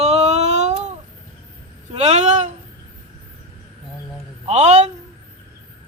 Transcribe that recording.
On.